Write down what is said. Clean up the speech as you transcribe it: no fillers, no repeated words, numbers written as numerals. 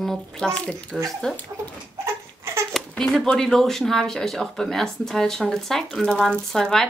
Nur Plastikbürste. Diese Bodylotion habe ich euch auch beim ersten Teil schon gezeigt und da waren zwei weitere.